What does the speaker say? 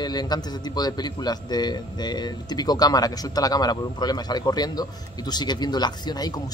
Le encanta ese tipo de películas del típico cámara que suelta la cámara por un problema y sale corriendo y tú sigues viendo la acción ahí como